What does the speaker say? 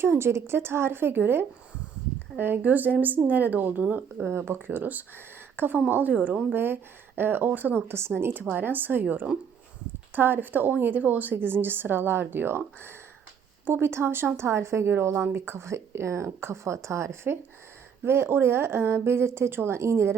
Öncelikle tarife göre gözlerimizin nerede olduğunu bakıyoruz. Kafamı alıyorum ve orta noktasından itibaren sayıyorum. Tarifte 17 ve 18. sıralar diyor. Bu bir tavşan tarife göre olan bir kafa tarifi. Ve oraya belirteç olan iğneleri